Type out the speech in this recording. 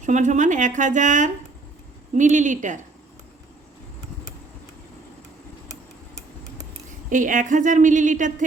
সমান সমান 1000 মিলিলিটার। এই 1000 মিলিলিটার।